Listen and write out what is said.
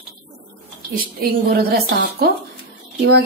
ಇಷ್ಟು ಹಿಂಗ್ ಹುರಿದ್ರೆ ಸಾಕು. ಇವಾಗ.